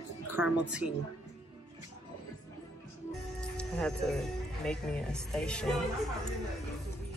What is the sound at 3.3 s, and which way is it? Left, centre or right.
Music, centre.